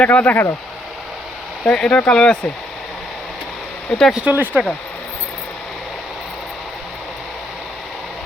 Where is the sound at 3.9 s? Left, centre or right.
Centre.